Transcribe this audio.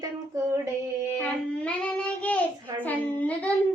കൂടെ. ಅಮ್ಮ ನನಗೆ ಸಣ್ಣದೊಂದು.